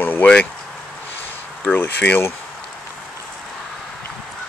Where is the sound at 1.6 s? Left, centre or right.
Left.